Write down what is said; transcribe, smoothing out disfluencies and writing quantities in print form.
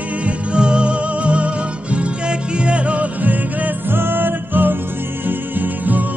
Que quiero regresar contigo.